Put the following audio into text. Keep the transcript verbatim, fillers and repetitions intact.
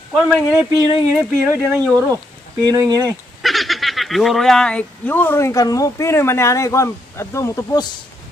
Kuan man ngini Pinoy ngini Pinoy di nang euro. Pinoy ngini. Euro ya, eh, euro yung kan mo, Pinoy man yan eh, kuan adto mo tupos.